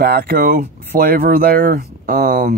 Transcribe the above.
Tobacco flavor there.